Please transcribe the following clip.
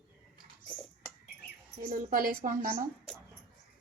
వెల్లుల్లిపాయలు వేసుకుంటున్నాను.